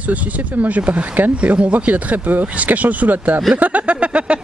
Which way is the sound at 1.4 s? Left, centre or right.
Right.